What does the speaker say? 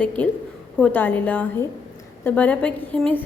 देखील होत आलेलं आहे. तर बऱ्यापैकी हे मी.